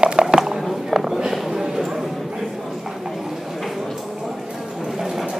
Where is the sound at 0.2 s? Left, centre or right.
Centre.